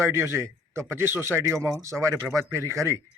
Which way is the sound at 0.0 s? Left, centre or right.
Right.